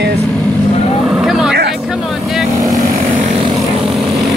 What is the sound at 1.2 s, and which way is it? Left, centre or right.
Vehicle, centre.